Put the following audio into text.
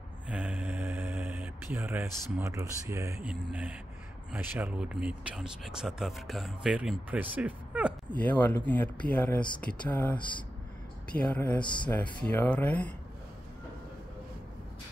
PRS models here in Marshall Woodmead, Johannesburg, South Africa. Very impressive. Here we're looking at PRS guitars, PRS Fiore.